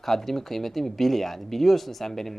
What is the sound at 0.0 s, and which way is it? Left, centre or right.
A man's voice, centre.